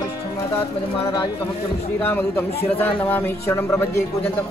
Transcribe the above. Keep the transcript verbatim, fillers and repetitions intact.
मातात्मजं वानरायुतमुख्यं श्रीरामदूतं शिरसा नमामि शरणं प्रपद्ये। कूजन्तं।